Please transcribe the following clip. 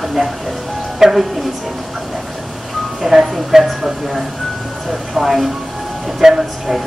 Connected. Everything is interconnected. And I think that's what we're sort of trying to demonstrate.